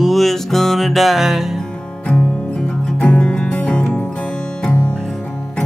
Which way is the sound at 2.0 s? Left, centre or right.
Centre.